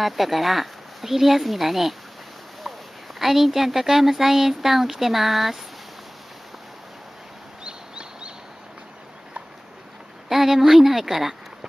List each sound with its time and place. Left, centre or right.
0.0 s speech: centre
3.2 s speech: centre
7.6 s turkey: right
10.3 s speech: centre